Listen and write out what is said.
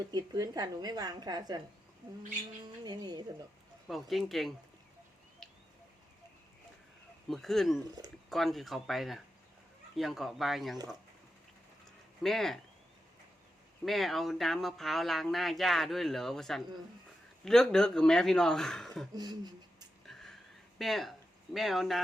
ติดพื้นค่ะหนูไม่วางค่ะสัน นี่สนุก บอกเก่งๆเมื่อคืนก่อนที่เขาไปน่ะ ยังเกาะบายยังเกาะ แม่ แม่เอาน้ำมะพร้าวล้างหน้าย่าด้วยเหรอวะสัน เลิกเด็กกับแม่พี่น้อง แม่ แม่เอาน้ำ